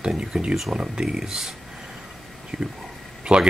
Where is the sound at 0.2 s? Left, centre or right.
Right.